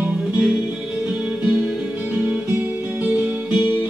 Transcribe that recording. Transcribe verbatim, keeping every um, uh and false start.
Over here.